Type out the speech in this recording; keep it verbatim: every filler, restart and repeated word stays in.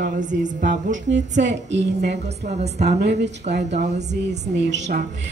Dolazi iz Babušnice i Negoslava Stanojević koja dolazi iz Niša.